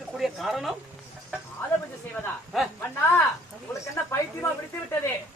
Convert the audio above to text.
கூடிய காரணம் பாத பூஜை செய்வதா? மன்னா, உங்களுக்கு என்ன பைத்தியமா பிடித்து விட்டது?